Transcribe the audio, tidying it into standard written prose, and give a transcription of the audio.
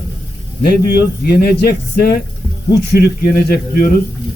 Ne diyoruz? Yenecekse bu çürük yenecek diyoruz.